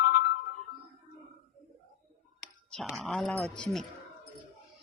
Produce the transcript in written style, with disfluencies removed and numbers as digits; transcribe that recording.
చాలా వచ్చినాయి.